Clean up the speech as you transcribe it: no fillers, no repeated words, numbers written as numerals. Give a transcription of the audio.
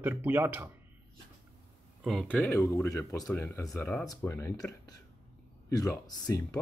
Punjača. Ok, evo ga, uređaj je postavljen za rad, spojen na internet. Izgleda simpa.